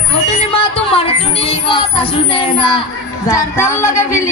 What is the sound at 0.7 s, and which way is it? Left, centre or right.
Music, centre.